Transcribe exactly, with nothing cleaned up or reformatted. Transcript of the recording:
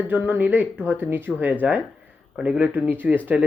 জন্য নিলে একটু হয়তো নিচু হয়ে যায়, কারণ এগুলো একটু নিচু স্টাইলে।